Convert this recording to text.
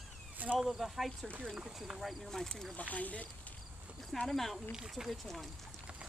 And although the heights are here in the picture, they're right near my finger behind it. It's not a mountain, it's a ridge line.